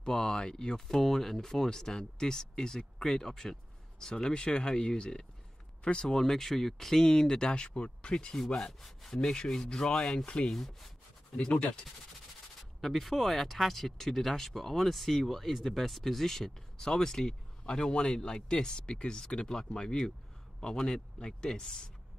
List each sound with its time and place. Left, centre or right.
0.0 s speech: centre
0.7 s speech: centre
11.4 s speech: left
12.8 s speech: centre